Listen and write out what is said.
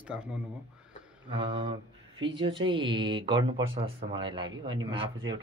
आफ्नो अनुभव? फिजियो चाहिँ गर्नुपर्छ जस्तो मलाई लाग्यो। अनि म आफू चाहिँ एउटा।